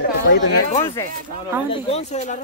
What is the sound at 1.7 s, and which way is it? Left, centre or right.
Speech, centre.